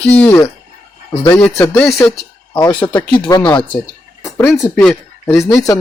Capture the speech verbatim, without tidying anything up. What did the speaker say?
Такі, здається, десять, а ось отакі дванадцять. В принципі, різниця.